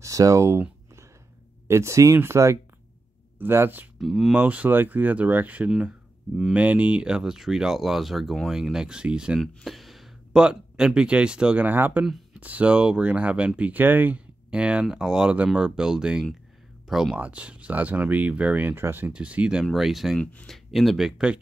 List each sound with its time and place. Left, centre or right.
0.0 s speech: right
4.0 s speech: centre
4.3 s speech: centre
9.4 s speech: centre
17.2 s speech: centre
19.1 s speech: centre
19.6 s speech: centre